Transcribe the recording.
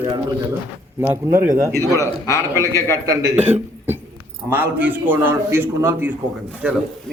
నాకున్నారు కదా. ఇది కూడా ఆడపిల్లకే కట్టండి. ఇది ఆ మాల తీసుకున్న వాళ్ళు తీసుకోకండి. చలో.